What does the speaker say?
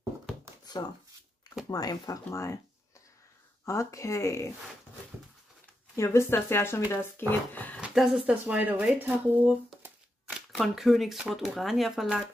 So, guck mal einfach mal. Okay. Ihr wisst das ja schon, wie das geht. Das ist das Rider Waite Tarot von Königsfurt Urania Verlag.